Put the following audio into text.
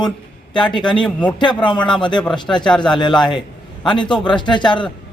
त्या ठिकाणी मोठ्या प्रमाणामध्ये भ्रष्टाचार झालेला आहे आणि तो भ्रष्टाचार.